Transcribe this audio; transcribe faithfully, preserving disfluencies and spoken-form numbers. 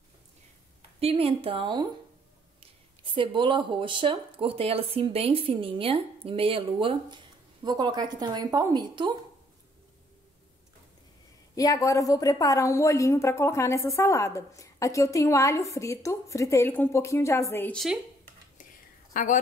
Pimentão, cebola roxa, cortei ela assim bem fininha, em meia lua. Vou colocar aqui também palmito. E agora eu vou preparar um molhinho pra colocar nessa salada. Aqui eu tenho alho frito, fritei ele com um pouquinho de azeite. Agora